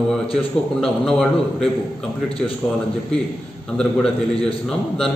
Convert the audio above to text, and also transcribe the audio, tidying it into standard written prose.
చేసుకోకుండా ఉన్నవాళ్ళు రేపు కంప్లీట్ చేసుకోవాలని చెప్పి అందరికి కూడా తెలియజేస్తున్నాము. దాని